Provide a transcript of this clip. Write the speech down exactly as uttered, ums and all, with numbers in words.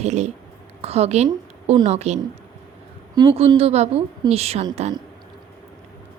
ছেলে খগেন ও নগেন। মুকুন্দবাবু নিঃসন্তান।